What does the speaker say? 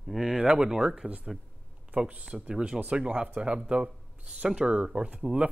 That wouldn't work because the folks at the original signal have to have the center or the left.